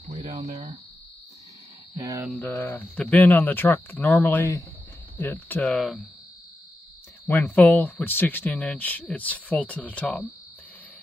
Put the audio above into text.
Way down there. And the bin on the truck, normally it, when full with 16 inch, it's full to the top.